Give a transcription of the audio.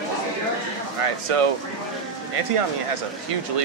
All right, so Antiami has a huge lead.